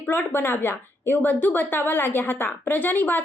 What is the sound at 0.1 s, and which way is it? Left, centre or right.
A woman's voice, left.